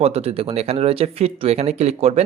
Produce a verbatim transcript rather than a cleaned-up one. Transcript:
পদ্ধতি। দেখুন, এখানে রয়েছে ফিট টু, এখানে ক্লিক করবেন।